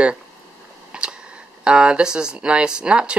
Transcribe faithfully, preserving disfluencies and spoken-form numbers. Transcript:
Uh, this is nice. Not too